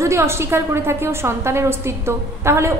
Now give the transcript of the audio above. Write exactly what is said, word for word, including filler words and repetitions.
যদি অস্বীকার করে থাকে ও সন্তানের অস্তিত্ব, তাহলে।